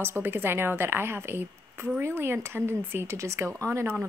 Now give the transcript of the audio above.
Possible, because I know that I have a brilliant tendency to just go on and on.